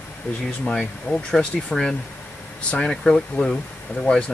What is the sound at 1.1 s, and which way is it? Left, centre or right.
Speech, centre.